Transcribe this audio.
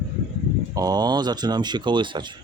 O, zaczyna mi się kołysać.